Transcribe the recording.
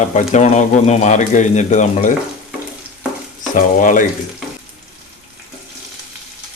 പച്ചമണമൊക്കെ ഒന്ന് മാറിക്കഴിഞ്ഞിട്ട് നമ്മൾ സവാള ഇട്ട്.